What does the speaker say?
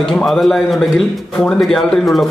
അതല്ല എന്നുണ്ടെങ്കിൽ ഫോണിന്റെ ഗാലറിയിലുള്ള